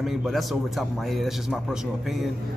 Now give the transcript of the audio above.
I mean? But that's over top of my head. That's just my personal opinion.